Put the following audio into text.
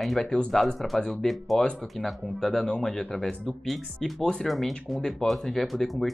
A gente vai ter os dados para fazer o depósito aqui na conta da Nomad através do Pix e posteriormente com o depósito a gente vai poder converter